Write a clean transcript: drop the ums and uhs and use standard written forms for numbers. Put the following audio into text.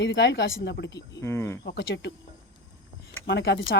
5 కాయలు కాసింది అప్పటికి ఒక చెట్టు. మనకి అది.